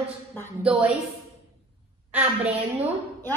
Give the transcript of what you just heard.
2. A Breno.